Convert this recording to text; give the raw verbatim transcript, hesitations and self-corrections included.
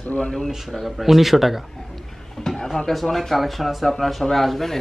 উনিশশো টাকা প্রাইস। উনিশশো টাকা। হ্যাঁ, আমার কাছে অনেক কালেকশন আছে, আপনারা সবাই আসবেন।